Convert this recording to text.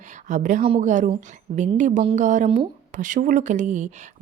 అబ్రహాము గారు వెండి బంగారము పశువులు కలిగి.